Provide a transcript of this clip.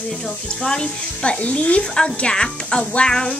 Your doggy's body, but leave a gap around.